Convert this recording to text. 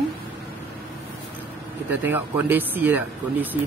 Kita tengok kondisi dia. Kondisi.